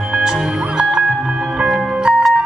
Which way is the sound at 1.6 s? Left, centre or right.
Centre.